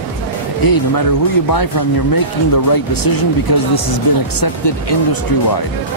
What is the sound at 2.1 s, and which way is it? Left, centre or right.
Speech, left.